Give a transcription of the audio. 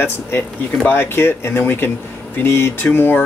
You can buy a kit, and then we can, if you need two more